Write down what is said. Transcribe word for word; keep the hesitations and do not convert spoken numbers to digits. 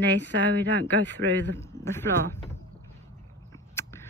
So we don't go through the, the floor.